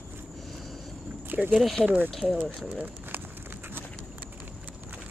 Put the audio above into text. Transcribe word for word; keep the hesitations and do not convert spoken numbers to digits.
Here, get a head or a tail or something.